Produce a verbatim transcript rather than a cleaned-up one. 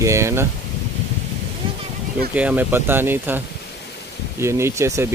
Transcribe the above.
गए हैं ना, क्योंकि हमें पता नहीं था। ये नीचे से।